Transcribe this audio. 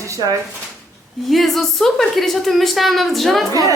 Dzisiaj. Jezu, super! Kiedyś o tym myślałam, nawet z Żanetką.